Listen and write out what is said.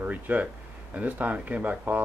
Recheck, and this time it came back positive.